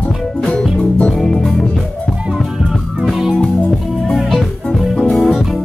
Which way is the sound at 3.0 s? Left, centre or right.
Centre.